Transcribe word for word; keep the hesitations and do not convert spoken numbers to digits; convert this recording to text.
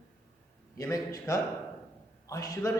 Yemek çıkar. Aşçıların